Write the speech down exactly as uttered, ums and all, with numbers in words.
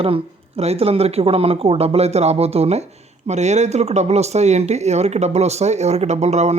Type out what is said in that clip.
రైతులందరికీ కూడా మనకు డబ్బులు అయితే రాబోతూ ఉన్నాయి. మరి ఏ రైతులకు డబ్బులు వస్తాయి, ఏంటి, ఎవరికి డబ్బులు వస్తాయి, ఎవరికి డబ్బులు రావు?